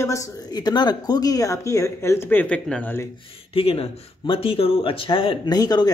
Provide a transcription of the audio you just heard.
बस इतना रखो कि आपकी हेल्थ पे इफेक्ट ना डाले, ठीक है ना। मत ही करो, अच्छा है, नहीं करोगे।